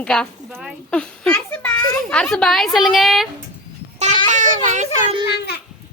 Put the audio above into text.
அக்கா அரசு பாய் சொல்லுங்க.